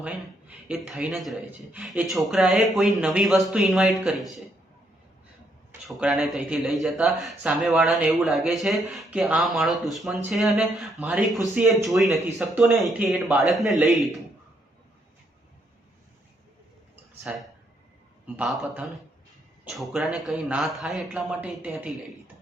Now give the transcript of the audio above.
હોય ને એ થઈને જ રહે છે. એ છોકરાએ કોઈ નવી વસ્તુ ઇન્વાઇટ કરી છે. છોકરાને ત્યાંથી લઈ જતા સામેવાળાને એવું લાગે છે કે આ મારો દુશ્મન છે અને મારી ખુશી એ જોઈ નથી શકતો ને અહીંથી એ બાળકને લઈ લીધું. સાહેબ, બાપ હતા ને, છોકરાને કંઈ ના થાય એટલા માટે ત્યાંથી લઈ લીધું.